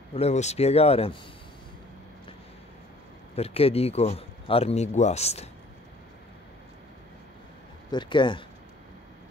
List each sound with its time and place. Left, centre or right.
0.1 s speech: left
3.3 s speech: left
7.9 s speech: centre